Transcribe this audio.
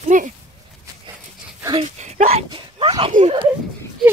Me. Run! Run!